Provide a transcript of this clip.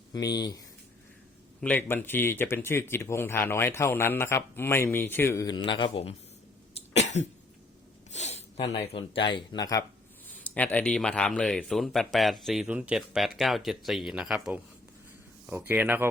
มี เลขบัญชีจะเป็นชื่อกิติพงษ์ถาน้อยเท่านั้นนะครับ ไม่มีชื่ออื่นนะครับผม ท่านใดสนใจนะครับ add ID มาถามเลย 0884078974 นะครับผม โอเคนะครับ